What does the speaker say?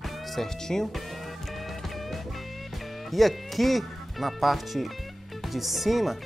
Certinho. E aqui na parte de cima,